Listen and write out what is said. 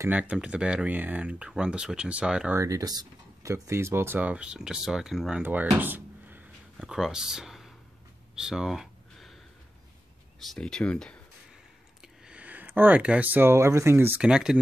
connect them to the battery and run the switch inside. I already just took these bolts off just so I can run the wires across. So stay tuned. Alright guys, so everything is connected.